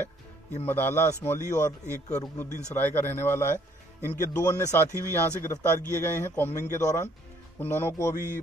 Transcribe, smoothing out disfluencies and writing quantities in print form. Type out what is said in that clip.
ये मदाला असमौली और एक रुकनुद्दीन सराय का रहने वाला है। इनके दो अन्य साथी भी यहाँ से गिरफ्तार किए गए हैं कॉम्बिंग के दौरान। उन दोनों को अभी